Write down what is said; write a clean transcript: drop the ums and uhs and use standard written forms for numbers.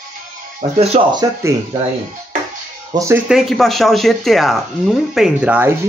Mas pessoal, se atente, galerinha. Vocês têm que baixar o GTA num pendrive.